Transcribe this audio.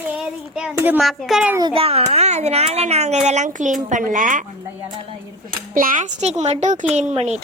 இது மக்கறது தான், அதனால நாங்கள் இதெல்லாம் க்ளீன் பண்ணல. பிளாஸ்டிக் மட்டும் க்ளீன் பண்ணிட்டோம்.